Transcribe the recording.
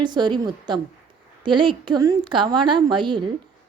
சொரிமுத்தம். திளைக்கும் கவன மயில்.